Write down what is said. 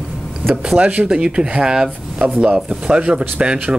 The pleasure that you could have of love, the pleasure of expansion of